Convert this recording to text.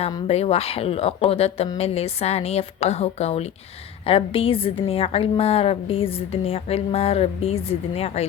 அம்ரி வஹ்லுல் உக்தத்தம் மின் லிசானி யஃப்கஹு கௌலி. ரப்பி ஜித்னி இல்மா, ரப்பி ஜித்னி இல்மா, ரப்பி ஜித்னி.